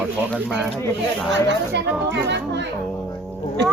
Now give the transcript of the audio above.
อดคอกันมาให้กับปรึกษา กอดลูกโอ้